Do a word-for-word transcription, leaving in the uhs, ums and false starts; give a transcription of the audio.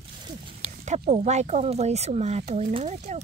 ถ้าปู่ไหว้กล้องเวยสุมาตัวเนอะเจ้า